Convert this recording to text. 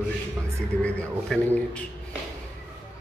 You can see the way they are opening it.